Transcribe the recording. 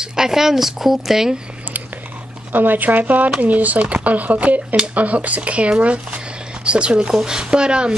I found this cool thing on my tripod, and you just like unhook it, and it unhooks the camera. So that's really cool. But